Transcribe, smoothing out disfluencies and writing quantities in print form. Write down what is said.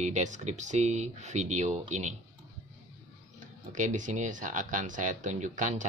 Deskripsi video ini. Oke, di sini akan saya tunjukkan.